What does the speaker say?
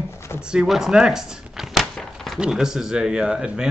Let's see what's next. Ooh, this is a advanced.